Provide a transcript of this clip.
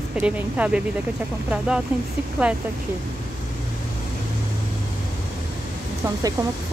Experimentar a bebida que eu tinha comprado. Ó, tem bicicleta aqui. Eu só não sei como.